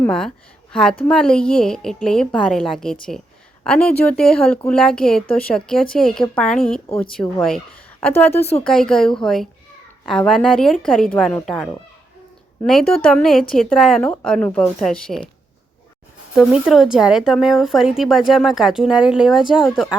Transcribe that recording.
માં હાથમાં લઈએ એટલે એ ભારે લાગે છે અને જો તે હલકું લાગે તો શક્ય છે કે પાણી ઓછું હોય અથવા તો સુકાઈ ગયું હોય. આવા નારિયેળ ખરીદવાનું ટાળો, નહીં તો તમને છેતરાયાનો અનુભવ થશે. તો મિત્રો, જ્યારે તમે ફરીથી બજારમાં કાચું નારિયેળ લેવા જાઓ તો.